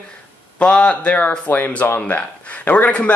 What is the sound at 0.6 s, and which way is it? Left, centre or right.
Speech, left.